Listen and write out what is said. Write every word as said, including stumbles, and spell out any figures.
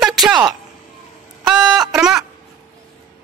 Daksha. A Rama.